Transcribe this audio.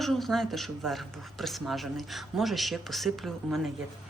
Знаєте, щоб верх був присмажений. Може, ще посиплю, у мене є.